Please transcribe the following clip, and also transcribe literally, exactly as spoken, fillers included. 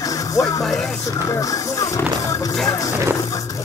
Wipe my ass with American flag.